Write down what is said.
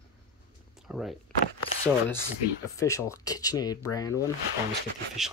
Alright, so this is the official KitchenAid brand one. Always get the official.